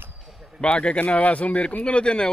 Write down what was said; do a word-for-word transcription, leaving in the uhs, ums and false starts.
Va, que, que no se va a sumir. ¿Cómo que no tiene?